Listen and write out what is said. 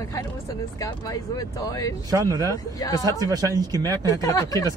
Kein Osternest gab, war ich so enttäuscht. Schon, oder? Ja. Das hat sie wahrscheinlich gemerkt und hat gedacht, okay, das